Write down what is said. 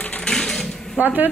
Warte.